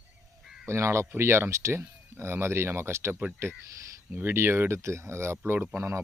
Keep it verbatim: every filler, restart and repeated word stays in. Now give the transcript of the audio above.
கொஞ்ச நாளாக புரிய ஆரம்பிச்சிட்டு, அது மாதிரி நம்ம கஷ்டப்பட்டு வீடியோ எடுத்து அதை அப்லோடு பண்ணணும்.